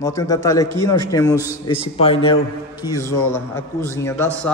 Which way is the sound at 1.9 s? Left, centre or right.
Centre.